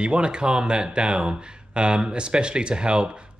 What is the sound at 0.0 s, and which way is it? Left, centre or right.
Speech, right.